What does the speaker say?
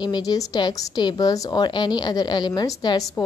Images, text, tables, or any other elements that support.